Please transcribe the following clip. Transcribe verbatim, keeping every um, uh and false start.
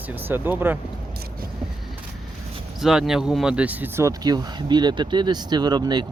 Все добре. Задня гума десь відсотків біля п'ятдесяти, виробник.